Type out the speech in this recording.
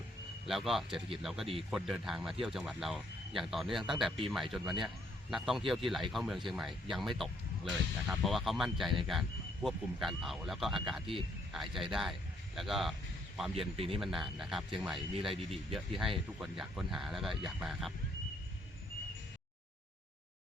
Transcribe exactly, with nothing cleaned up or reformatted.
แล้วก็เศรษฐกิจเราก็ดีคนเดินทางมาเที่ยวจังหวัดเราอย่างต่อเนื่องตั้งแต่ปีใหม่จนวันเนี้ยนักท่องเที่ยวที่ไหลเข้าเมืองเชียงใหม่ยังไม่ตกเลยนะครับ เพราะว่าเขามั่นใจในการควบคุมการเผา แล้วก็อากาศที่หายใจได้ แล้วก็ความเย็นปีนี้มันนานนะครับ เชียงใหม่มีอะไรดีๆเยอะที่ให้ทุกคนอยากค้นหาแล้วก็อยากมาครับ